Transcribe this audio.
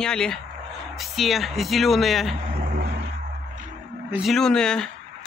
Сняли все зеленые.